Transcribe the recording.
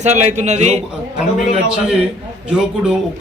సార్లు అవుతున్నది. పంపింగ్ వచ్చి జోకుడు.